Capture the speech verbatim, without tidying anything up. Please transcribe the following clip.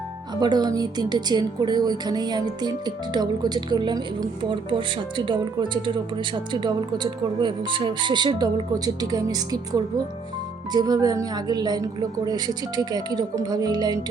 আবারও আমি তিনটে চেন করে ওইখানেই আমি তিন একটি ডবল ক্রোচেট করলাম এবং পরপর সাতটি ডবল ক্রোচেটের ওপরে সাতটি ডবল ক্রোচেট করব এবং শেষের ডবল ক্রোচেটটিকে আমি স্কিপ করব। যেভাবে আমি আগের লাইনগুলো করে এসেছি, ঠিক একই রকমভাবে এই লাইনটি।